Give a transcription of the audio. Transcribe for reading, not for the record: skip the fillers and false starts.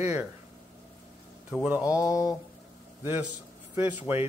Here to what all this fish weight.